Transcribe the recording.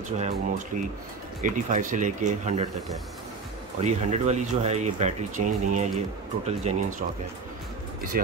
जो है वो मोस्टली 85 से लेके 100 तक है। और ये 100 वाली जो है ये बैटरी चेंज नहीं है, ये total genuine stock है। इसे।